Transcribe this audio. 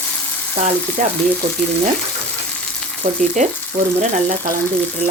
தாளிச்சிட்டு அப்படியே கொட்டிடுங்க. கொட்டிட்டு ஒரு முறை நல்லா கலந்து விட்டுடலாம்.